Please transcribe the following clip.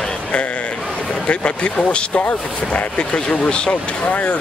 But people were starving for that because we were so tired.